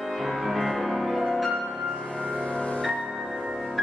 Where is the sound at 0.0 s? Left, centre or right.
Centre.